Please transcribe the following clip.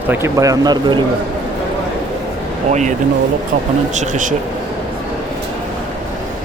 Bayanlar bölümü. 17 nolu kapının çıkışı.